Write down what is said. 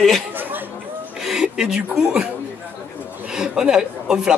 Et du coup, on fait la